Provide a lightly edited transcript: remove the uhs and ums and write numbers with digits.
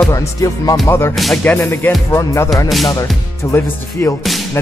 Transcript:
And steal from my mother again and again for another and another. To live is to feel, and I